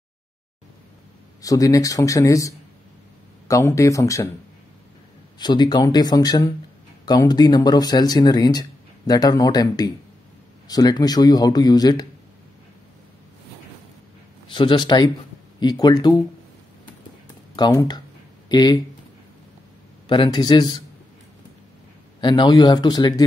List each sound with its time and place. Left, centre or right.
1.4 s speech: centre
5.4 s speech: centre
14.5 s speech: centre
17.6 s speech: centre
20.1 s speech: centre
22.2 s speech: centre